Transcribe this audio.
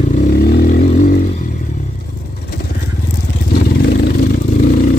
(no speech)